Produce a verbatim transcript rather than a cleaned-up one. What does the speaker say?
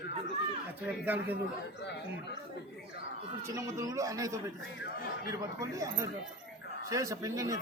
దానికి ఎదురు. ఇప్పుడు చిన్న ముద్రలు అన్నయ్యతో పెట్టించారు. మీరు పట్టుకోండి, అన్నయ్య పెడతారు. శేష పిండిని.